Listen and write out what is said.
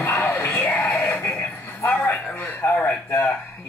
Oh, yeah! All right. All right.